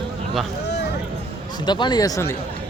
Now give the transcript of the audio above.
వా, చింతపండు చేస్తుంది.